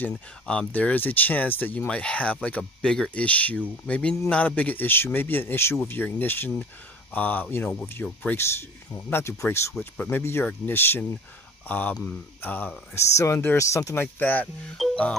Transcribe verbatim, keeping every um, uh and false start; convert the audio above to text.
Um, there is a chance that you might have like a bigger issue, maybe not a bigger issue, maybe an issue with your ignition, uh, you know, with your brakes, well, not your brake switch, but maybe your ignition um, uh, cylinder, something like that. Um,